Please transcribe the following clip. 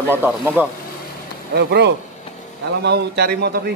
Motor, monggo. Bro, kalau mau cari motor nih.